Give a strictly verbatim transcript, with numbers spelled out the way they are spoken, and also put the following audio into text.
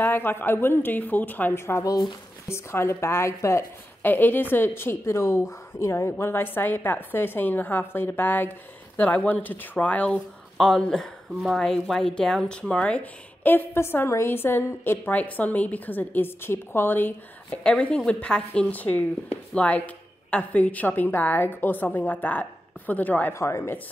Bag, like I wouldn't do full-time travel this kind of bag, but it is a cheap little, you know, what did I say, about thirteen and a half litre bag that I wanted to trial on my way down tomorrow. If for some reason it breaks on me because it is cheap quality, everything would pack into like a food shopping bag or something like that for the drive home. It's